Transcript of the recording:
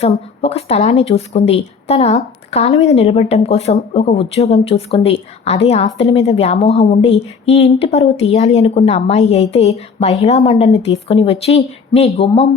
ఒక స్థలాన్ని చూసుకుంది. తన కాళ్ళ మీద నిలబడటం కోసం ఒక ఉద్యోగం చూసుకుంది. అదే ఆస్తుల మీద వ్యామోహం ఉండి ఈ ఇంటి పరువు తీయాలి అనుకున్న అమ్మాయి అయితే మహిళా మండలిని తీసుకుని వచ్చి నీ గుమ్మం.